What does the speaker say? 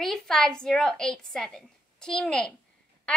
35087. Team name,